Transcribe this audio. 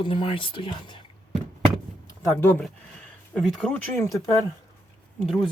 Не мають стояти. Так, добре. Відкручуємо тепер, друзі.